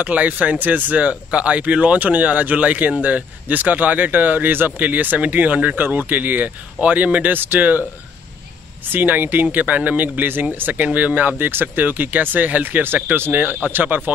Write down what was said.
Life sciences का IPO launch होने जा रहा है जुलाई के अंदर, जिसका target raise up के लिए 1700 करोड़ के लिए है। और ये मिडेस्ट C19 के pandemic blazing second wave में आप देख सकते हो कि कैसे health care sectors ने अच्छा परफॉर्म।